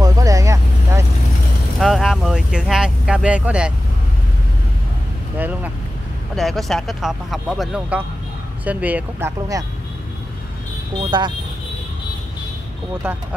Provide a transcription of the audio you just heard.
10 có đề nha. Đây. A10 -2 KB có đề. Đề luôn nè. Có đề có sạc kết hợp học bỏ bình luôn con. Trên bìa cốt đặt luôn nha. Kubota. Kubota.